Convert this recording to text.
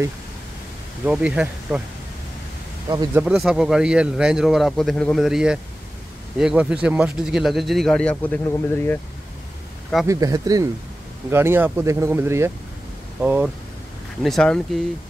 जो भी है तो काफ़ी ज़बरदस्त आपको गाड़ी है। रेंज रोवर आपको देखने को मिल रही है। एक बार फिर से मर्सिडीज की लग्जरी गाड़ी आपको देखने को मिल रही है। काफ़ी बेहतरीन गाड़ियाँ आपको देखने को मिल रही है। और निशान की।